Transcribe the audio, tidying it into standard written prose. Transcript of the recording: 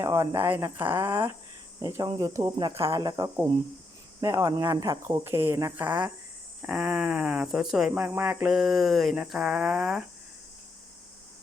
ออนได้นะคะ ในช่อง YouTube นะคะ แล้วก็กลุ่มแม่อ่อนงานถักโคเคนะคะ สวยๆ มากๆเลยนะคะ